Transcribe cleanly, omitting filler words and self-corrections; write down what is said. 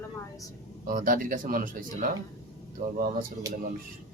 মারা গেছে। ও, দাদির কাছে মানুষ হয়েছে না? তোমার বাবা মা ছোটবেলায় মানুষ।